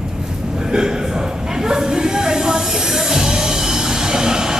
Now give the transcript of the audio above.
And those video recording is.